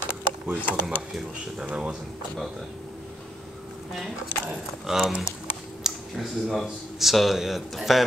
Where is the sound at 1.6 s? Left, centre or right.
Centre.